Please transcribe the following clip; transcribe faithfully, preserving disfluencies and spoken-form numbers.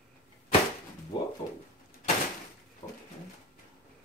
Whoa. Okay.